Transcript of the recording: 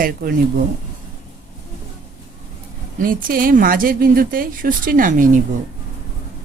বের করে নিব। নিচে মাঝের বিন্দুতে সুচটি নামিয়ে নিব।